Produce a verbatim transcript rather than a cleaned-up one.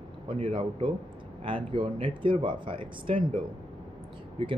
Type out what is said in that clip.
on your router and your Netgear Wi-Fi extender. You can